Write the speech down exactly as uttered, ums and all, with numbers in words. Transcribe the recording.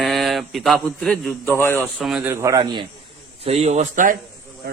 পিতা পুত্রের যুদ্ধ হয় অশ্বমেধের ঘোড়া নিয়ে। সেই অবস্থায়।